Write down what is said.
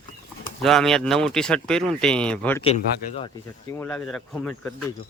જો અમે આજ નવું ટી શર્ટ પહેર્યું ને તે ભડકીને ભાગે. જો આ ટી શર્ટ કેવું લાગે જરા કોમેન્ટ કરી દેજો.